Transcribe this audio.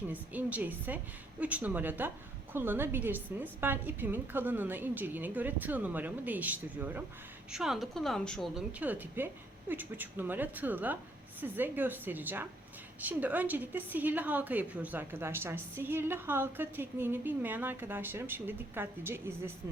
İpiniz ince ise 3 numarada kullanabilirsiniz. Ben ipimin kalınlığına, inceliğine göre tığ numaramı değiştiriyorum. Şu anda kullanmış olduğum kağıt ipi 3,5 numara tığla size göstereceğim. Şimdi öncelikle sihirli halka yapıyoruz arkadaşlar. Sihirli halka tekniğini bilmeyen arkadaşlarım şimdi dikkatlice izlesinler.